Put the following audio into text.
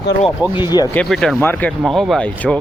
કરવા પગી ગયા કેપિટલ માર્કેટમાં હો ભાઈ. જો.